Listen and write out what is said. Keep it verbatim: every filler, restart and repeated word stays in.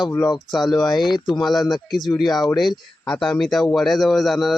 Vlog चालू आहे. तुम्हाला नक्कीच व्हिडिओ आवडेल. आता आम्ही त्या वड्याजवळ जाणार.